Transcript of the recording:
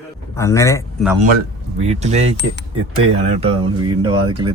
അങ്ങനെ നമ്മൾ വീട്ടിലേക്ക് എത്തുകയാണ് കേട്ടോ. നമ്മൾ വീടിന്റെ വാതിക്കൽ.